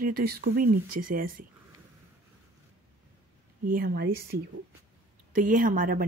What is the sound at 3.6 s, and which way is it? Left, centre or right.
Speech, right.